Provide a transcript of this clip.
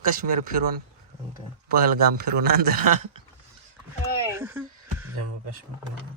काश्मीर फिरून, पहलगाम फिरून आण जरा. होय. जम्मू काश्मीर.